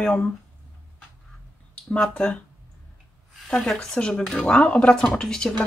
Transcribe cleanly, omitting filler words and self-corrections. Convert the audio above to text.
Matę tak, jak chcę, żeby była. Obracam oczywiście w lewo.